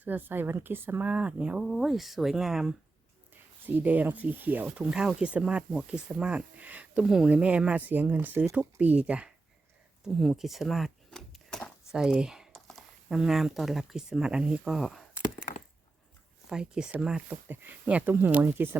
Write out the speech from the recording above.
เสื้อใส่วันคริสต์มาสเนี่ยโอ้ยสวยงาม สีแดงสีเขียวถุงเท้าคริสต์มาสหมวกคริสต์มาสตุ้มหูเนี่ยแม่มาเสียเงินซื้อทุกปีจ้ะ ตุ้มหูคริสต์มาส ใส่ งามๆตอนรับคริสต์มาสอันนี้ก็ ไฟคริสต์มาสตกแต่เนี่ยตุ้มหูนี่คริส